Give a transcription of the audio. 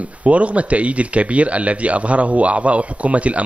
ورغم التأييد الكبير الذي أظهره أعضاء حكومة.